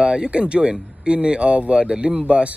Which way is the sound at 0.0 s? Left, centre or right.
Right.